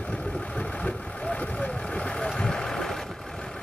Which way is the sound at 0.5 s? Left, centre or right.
Centre.